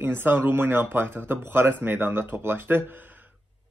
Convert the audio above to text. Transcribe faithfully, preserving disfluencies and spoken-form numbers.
İnsan Rumıniyanın paytaxtı Buxarest meydanında toplaşdı.